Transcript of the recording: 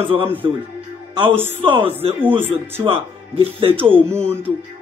KaMdluli, awusoze uzwe kuthiwa ngihletshwe umuntu.